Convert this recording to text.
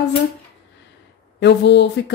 Eu vou ficando.